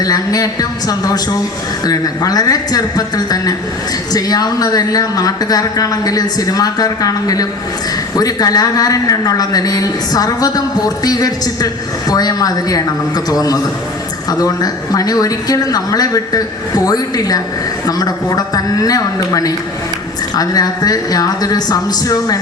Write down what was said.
അതിൽ അങ്ങേയറ്റം സന്തോഷവും വളരെ ചെറുപ്പത്തിൽ തന്നെ ചെയ്യാവുന്നതെല്ലാം നാട്ടുകാർക്കാണെങ്കിലും സിനിമാക്കാർക്കാണെങ്കിലും ഒരു കലാകാരൻ എന്നുള്ള നിലയിൽ സർവ്വതും പൂർത്തീകരിച്ചിട്ട് പോയ മാതിരിയാണ് നമുക്ക് തോന്നുന്നത്. അതുകൊണ്ട് മണി ഒരിക്കലും നമ്മളെ വിട്ട് പോയിട്ടില്ല, നമ്മുടെ കൂടെ തന്നെ ഉണ്ട് മണി. അതിനകത്ത് യാതൊരു സംശയവും വേണ്ട.